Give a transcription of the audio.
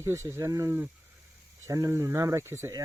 રાખ્યું છે ચેનલનું નામ રાખ્યું છે.